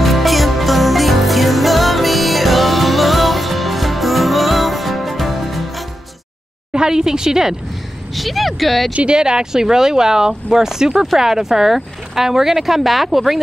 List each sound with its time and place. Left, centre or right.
0.0 s music: centre
6.7 s speech: centre
8.2 s speech: centre
8.9 s speech: right; by 13.4 s centre